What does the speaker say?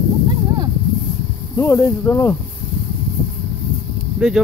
Hnub de tsis tau. De cov.